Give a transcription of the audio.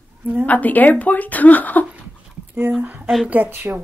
No. At the airport? Yeah, I'll get you.